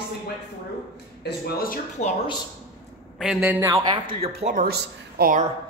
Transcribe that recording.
Went through, as well as your plumbers. And then now after your plumbers are